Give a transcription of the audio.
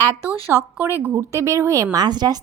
এত শখ করে ঘুরতে বের হয়ে মাঝ রাস্তায়।